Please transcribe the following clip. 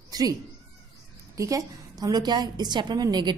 3। ठीक है, तो हम लोग क्या है इस चैप्टर में नेगेटिव।